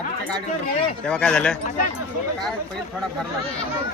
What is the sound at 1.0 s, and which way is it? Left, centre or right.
Speech, centre.